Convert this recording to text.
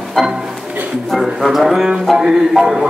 Déjame mentir.